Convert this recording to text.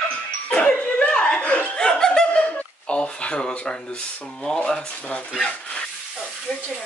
Do that? All five of us are in this small ass bathroom. Oh, your turn.